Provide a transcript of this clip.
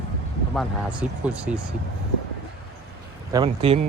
ประมาณ50คูณ40แต่มันที่